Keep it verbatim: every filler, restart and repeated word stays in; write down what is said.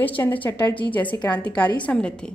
चंद्र चटर्जी जैसे क्रांतिकारी सम्मिलित थे।